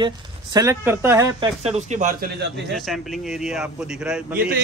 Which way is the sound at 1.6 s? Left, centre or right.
Right.